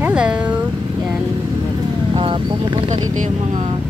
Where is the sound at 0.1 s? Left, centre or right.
Centre.